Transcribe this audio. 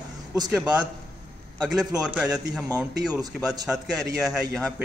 उसके बाद अगले फ्लोर पे आ जाती है माउंटी और उसके बाद छत का एरिया है। यहाँ पे।